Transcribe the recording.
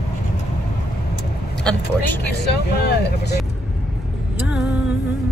Unfortunately. Thank you so much. Yum.